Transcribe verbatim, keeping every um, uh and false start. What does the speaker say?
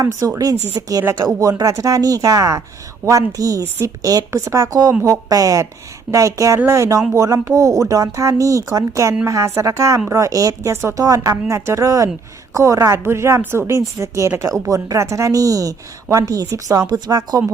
ย์สุรินทร์ศรีสะเกษและก็อุบลราชธานีค่ะ วันที่ สิบเอ็ด พฤษภาคม หกแปด ได้แก่เลยหนองบัวลำภูอุดรธานีขอนแก่น มหาสารคามร้อยเอ็ดยโสธรอำนาจเจริญ โคราชบุรีรัมย์สุรินทร์ศรีสะเกษและก็อุบลราชธานี วันที่ สิบสอง พฤษภาคม